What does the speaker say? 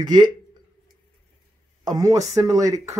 You get a more simulated